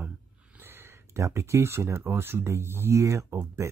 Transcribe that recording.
The application and also the year of birth.